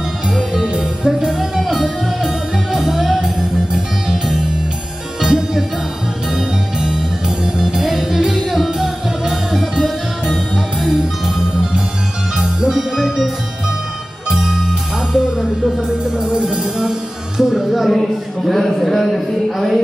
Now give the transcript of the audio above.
Se celebra la señora de Salinas, a ver. Y aquí está el divino para poder decepcionar aquí. Lógicamente, apto respetuosamente para poder decepcionar sus regalos. Gracias, gracias, sí. A ver.